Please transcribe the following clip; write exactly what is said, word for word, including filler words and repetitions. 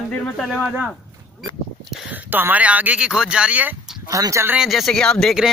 मंदिर में चले वहां जा। तो हमारे आगे की खोज जारी है, हम चल रहे हैं जैसे कि आप देख रहे हैं।